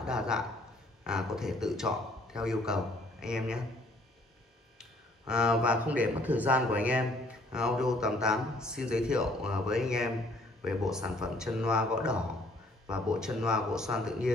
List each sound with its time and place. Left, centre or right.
0.0 s speech: centre
4.7 s speech: centre